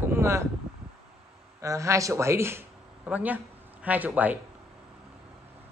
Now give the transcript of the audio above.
Cũng 2,7 triệu đi các bác nhé, 2,7 triệu.